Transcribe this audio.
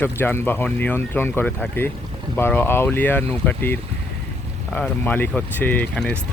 সব যানবাহন নিয়ন্ত্রণ করে থাকে। 12 আউলিয়া নৌকাটির আর মালিক হচ্ছে এখানে।